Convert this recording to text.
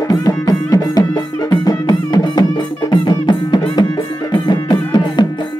(no speech)